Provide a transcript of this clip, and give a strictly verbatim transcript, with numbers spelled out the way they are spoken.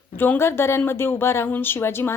डोंगर दऱ्यांमध्ये उभा राहून शिवाजी.